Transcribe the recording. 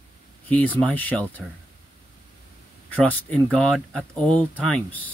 He is my shelter. Trust in God at all times.